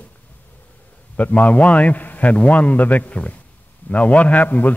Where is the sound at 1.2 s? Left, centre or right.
Left.